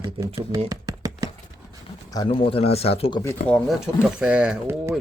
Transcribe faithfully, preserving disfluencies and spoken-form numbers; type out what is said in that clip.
นี่เป็นชุดนี้ อนุโมทนาสาธุกับพี่ทองและชุดกาแฟ โอ้ย